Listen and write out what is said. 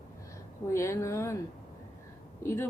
그리고 얘는 이름.